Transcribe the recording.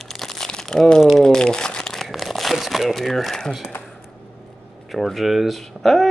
Oh, okay. Let's go here. George's. Hey,